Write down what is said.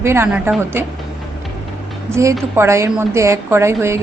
রান্নাটা হতে। যেহেতু কড়াইয়ের মধ্যে এক কড়াই হয়ে।